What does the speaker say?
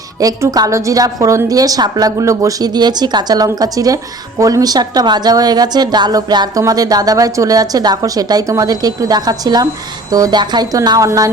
একটু কালো জিরা ফোড়ন দিয়ে শাপলাগুলো বসিয়ে দিয়েছি, কাঁচা লঙ্কা চিড়ে। কলমি শাকটা ভাজা হয়ে গেছে, ডালও প্রায়। আর তোমাদের দাদাভাই চলে যাচ্ছে, দেখো সেটাই তোমাদেরকে একটু দেখাচ্ছিলাম। তো দেখাই তো না অন্যান্য।